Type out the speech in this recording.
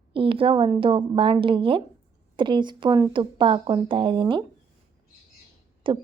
ಈಗ ಒಂದು ಬಾಣಲಿಗೆ 3 ಸ್ಪೂನ್ ತುಪ್ಪ ಹಾಕ್ಕೊತಾ ಇದ್ದೀನಿ. ತುಪ್ಪ.